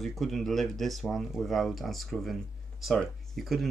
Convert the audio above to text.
You couldn't lift this one without unscrewing, sorry, you couldn't